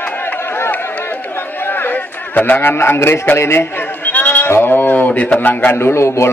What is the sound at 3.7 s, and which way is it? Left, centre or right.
Sheep, left.